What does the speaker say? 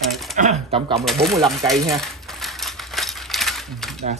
Tổng cộng là 45 cây ha. Đây.